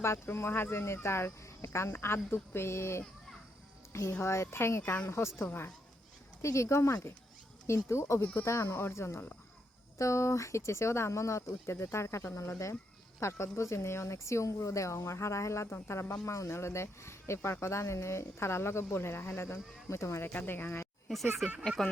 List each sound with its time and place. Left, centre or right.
0.0 s speech: left
4.2 s speech: left
5.5 s speech: left
6.4 s speech: left
20.3 s speech: left
21.6 s speech: centre